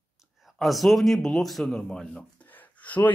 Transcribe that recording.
А зовні було все нормально. Що